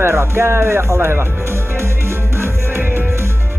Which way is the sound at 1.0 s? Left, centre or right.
Right.